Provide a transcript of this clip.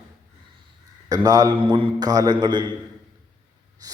എന്നാൽ മുൻകാലങ്ങളിൽ.